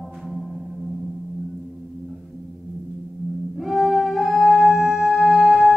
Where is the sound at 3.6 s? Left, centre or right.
Centre.